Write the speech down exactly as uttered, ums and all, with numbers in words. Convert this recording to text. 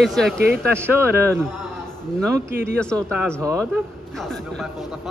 Esse aqui tá chorando. Não queria soltar as rodas. Nossa, meu pai falou, tá.